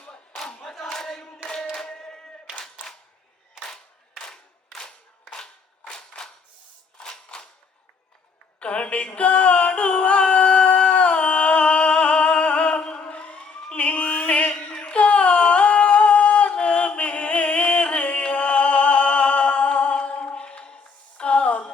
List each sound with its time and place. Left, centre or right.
0.3 s crowd: centre
1.7 s singing: left
5.9 s choir: centre
7.3 s a sound: left
8.5 s a sound: left
13.7 s music: left
14.6 s humming: left
20.7 s music: left